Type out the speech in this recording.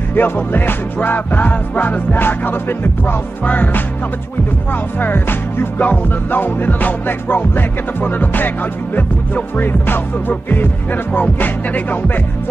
Everlasting drive-bys, riders die, caught up in the crossfires, caught between the crosshairs. You gone alone in a long black Rolex at the front of the pack. Are you left with your friends and thoughts of revenge and a chrome cat? Now they gone back.